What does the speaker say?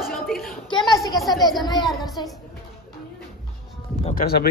Quem mais você quer saber, dona Yara? Não, eu quero saber.